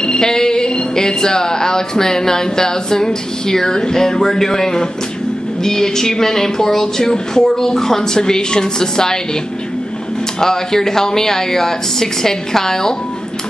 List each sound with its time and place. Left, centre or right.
0.0 s speech: left
10.4 s speech: centre